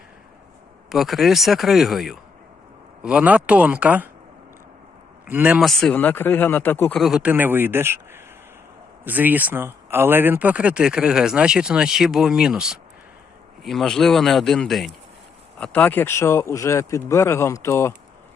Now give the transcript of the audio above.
Покрився кригою. Вона тонка, не масивна крига, на таку кригу ти не вийдеш, звісно. Але він покритий кригою, значить, вночі був мінус. І, можливо, не один день. А так, якщо вже під берегом, то.